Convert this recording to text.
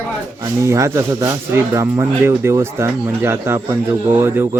आणि ह्याच असता श्री ब्राह्मणदेव देवस्थान, म्हणजे आता आपण जो गोवळदेव.